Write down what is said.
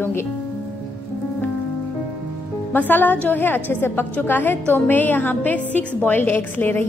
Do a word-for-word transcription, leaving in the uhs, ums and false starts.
लूँगी। मसाला जो है अच्छे से पक चुका है, तो मैं यहाँ पे six boiled eggs ले रही।